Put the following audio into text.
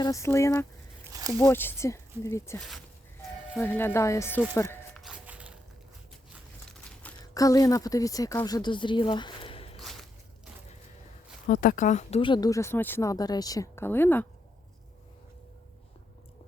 Рослина у бочці. Дивіться, виглядає супер. Калина, подивіться, яка вже дозріла. Отака, дуже-дуже смачна, до речі, калина.